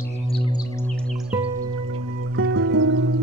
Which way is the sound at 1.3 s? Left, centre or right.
Centre.